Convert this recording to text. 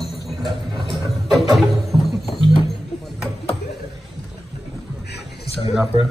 Is that enough, bro?